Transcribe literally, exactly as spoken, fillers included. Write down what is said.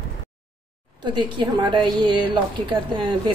तो देखिए हमारा ये लौकी का।